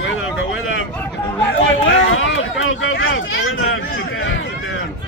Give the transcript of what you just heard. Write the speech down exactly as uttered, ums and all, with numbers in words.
With him, go with him. Go, go, go, go. Go with him. Get down, get down.